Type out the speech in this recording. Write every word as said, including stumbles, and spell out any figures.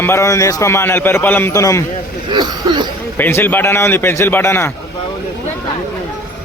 Number one తీసుకోమా, నలభై రూపాయలు అమ్ముతున్నాం. పెన్సిల్ బటానా ఉంది, పెన్సిల్ బటానా.